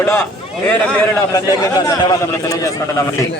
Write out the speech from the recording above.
కూడా పేరు పేరున ప్రత్యేకంగా ధన్యవాదములు తెలియజేసుకుంటున్నామండి.